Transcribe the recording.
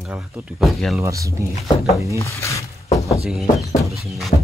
Kalah tuh di bagian luar sini, dan ini masih harus ini.